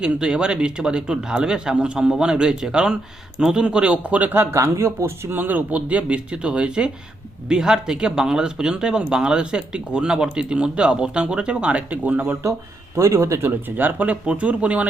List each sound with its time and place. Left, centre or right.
0.0 s speech: centre
4.5 s speech: right
5.4 s speech: right
13.0 s speech: right
13.7 s speech: right